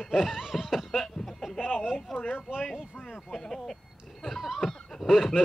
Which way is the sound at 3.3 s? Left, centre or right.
Centre.